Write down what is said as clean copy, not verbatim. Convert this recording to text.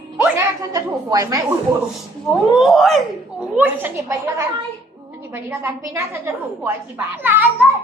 ปีหน้าฉันจะถูกหวยไหมอุ้ยอุ้ย โอ้ย โอ้ยฉันหยิบใบนี้แล้วกันฉันหยิบใบนี้แล้วกันปีหน้าฉันจะถูกหวยกี่บาท